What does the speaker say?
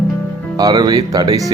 அறவே தடை.